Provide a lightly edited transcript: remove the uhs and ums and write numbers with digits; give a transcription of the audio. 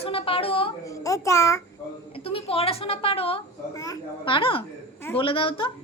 পড়াশোনা পারো? এটা। তুমি পড়াশোনা পারো? পারো? বলে দাও তো।